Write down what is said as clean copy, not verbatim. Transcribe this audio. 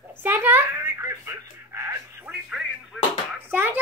Santa? Merry Christmas and sweet dreams, little one. Santa?